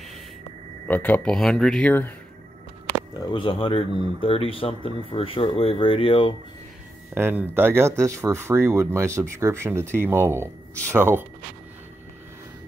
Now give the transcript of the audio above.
A couple hundred here. That was 130 something for a shortwave radio. And I got this for free with my subscription to T-Mobile. So.